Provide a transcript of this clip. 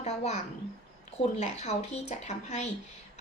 ระหว่างคุณและเขาที่จะทำให้